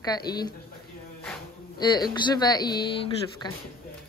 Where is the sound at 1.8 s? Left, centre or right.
Centre.